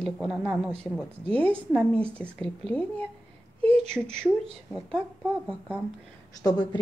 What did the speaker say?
Силикона наносим вот здесь, на месте скрепления, и чуть-чуть вот так по бокам, чтобы